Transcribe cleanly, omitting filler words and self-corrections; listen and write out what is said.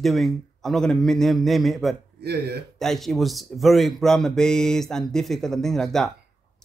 Doing. I'm not gonna name it, but that it was very grammar based and difficult and things like that.